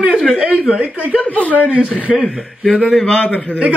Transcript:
Niet eens meer eten. Ik heb het volgens mij niet eens gegeten. Je hebt alleen water gedronken. Ik